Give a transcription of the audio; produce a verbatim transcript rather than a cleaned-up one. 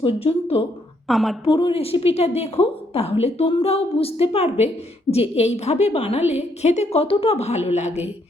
পর্যন্ত আমার পুরো রেসিপিটা দেখো, তাহলে তোমরাও বুঝতে পারবে যে এইভাবে বানালে খেতে কতটা ভালো লাগে।